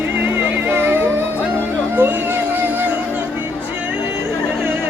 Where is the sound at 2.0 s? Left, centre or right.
Right.